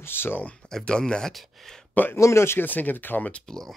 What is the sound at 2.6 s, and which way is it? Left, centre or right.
Speech, left.